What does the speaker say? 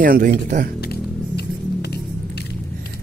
Ainda, tá?